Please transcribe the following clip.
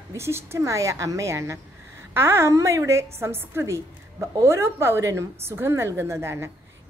വിശിഷ്ടമായ അമ്മയാണ്. ആ അമ്മയുടെ സംസ്കൃതി ഓരോ പൗരനും സുഖം നൽകുന്നതാണ്.